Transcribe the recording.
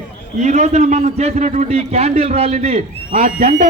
ఈ రోజున మనం చేసినటువంటి ఈ క్యాండిల్ ర్యాలీని ఆ జెండా.